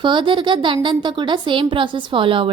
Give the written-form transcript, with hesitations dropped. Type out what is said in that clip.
Further గా దండంతా కూడా same process follow.